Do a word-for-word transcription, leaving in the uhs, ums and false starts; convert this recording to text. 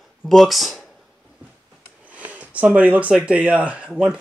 Books. Somebody looks like they, uh, one.